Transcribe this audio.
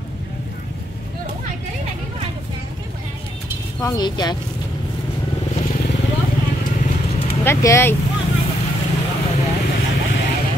Con gì trời? Con cá chê.